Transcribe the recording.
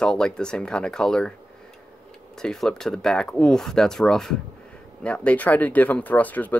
All like the same kind of color. Till you flip to the back. Oof, that's rough. Now, they tried to give him thrusters, but